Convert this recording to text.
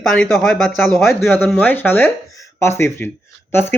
পানিত হয় বা চালু হয় 2009 সালের 5 এপ্রিল। তো আজকে।